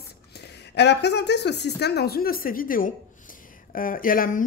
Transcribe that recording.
Elle a présenté ce système dans une de ses vidéos et elle a